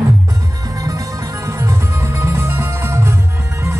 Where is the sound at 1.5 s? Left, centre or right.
Right.